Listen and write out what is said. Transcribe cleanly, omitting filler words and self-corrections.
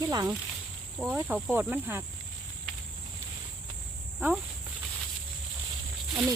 ที่หลัง โอ้ย ข้าวโพดมันหัก เอ้า อันนี้